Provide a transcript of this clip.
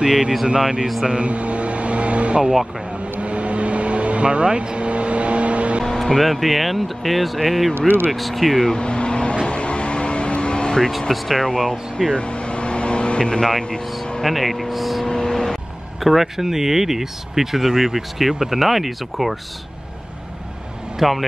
The 80s and 90s than a Walkman. Am I right? And then at the end is a Rubik's Cube for each of the stairwells here in the 90s and 80s. Correction, the 80s featured the Rubik's Cube, but the 90s, of course, dominated.